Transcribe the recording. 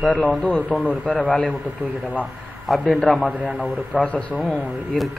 பேரில் வந்து ஒரு 90 பேரை வேலையை விட்டு தூக்கிடலாம் அப்படின்ற மாதிரியான ஒரு ப்ராசஸும் இருக்குது.